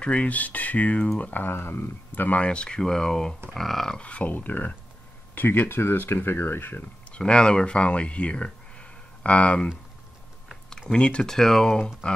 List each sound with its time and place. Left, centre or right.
0.0 s speech: centre
4.0 s speech: left
7.1 s speech: centre
10.9 s speech: centre
11.3 s speech: centre